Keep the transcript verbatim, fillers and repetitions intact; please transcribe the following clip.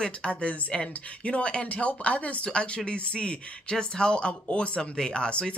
At others and you know and help others to actually see just how awesome they are. So it's